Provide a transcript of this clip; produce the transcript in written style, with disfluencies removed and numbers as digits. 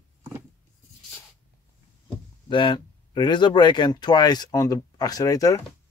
Then release the brake and twice on the accelerator.